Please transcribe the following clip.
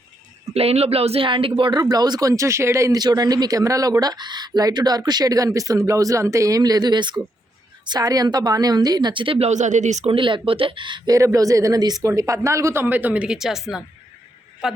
ప్లెయిన్లో blouse, హ్యాండ్కి border. Blouse కొంచెం shade అయింది చూడండి. మీ కెమెరాలో కూడా light dark shade కనిపిస్తుంది బ్లౌజ్లో, అంతే ఏం లేదు. వేసుకో. శారీ అంతా బాగానే ఉంది. నచ్చితే బ్లౌజ్ అదే తీసుకోండి, లేకపోతే వేరే బ్లౌజ్ ఏదైనా తీసుకోండి. 1499కి ఇచ్చేస్తున్నాను.